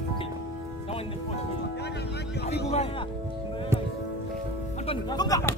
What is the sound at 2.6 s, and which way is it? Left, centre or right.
Music, left.